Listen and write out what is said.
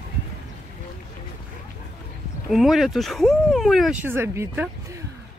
У моря тоже. У море вообще забито.